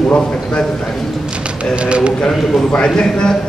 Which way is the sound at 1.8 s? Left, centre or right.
Right.